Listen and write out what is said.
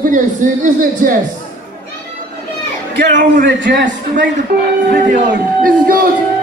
Video soon, isn't it, Jess? Get on with it, Jess. Make the video. This is good.